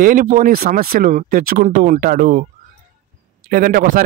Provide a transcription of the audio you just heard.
లేనిపోని సమస్యలు తెచ్చుకుంటూ ఉంటాడు. లేదంటే ఒకసారి.